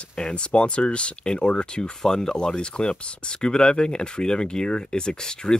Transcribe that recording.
and sponsors in order to fund a lot of these cleanups. Scuba diving and freediving gear is extremely